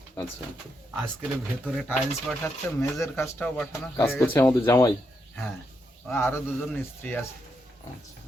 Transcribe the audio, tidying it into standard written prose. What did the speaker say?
আচ্ছা। আজকের ভেতরে টাইলস বসাচ্ছে, মেঝের কাজটাও বসানো হয়ে গেছে। কাজ করছে আমাদের জামাই। হ্যাঁ, আরো দুজন মিস্ত্রি আছে। আচ্ছা।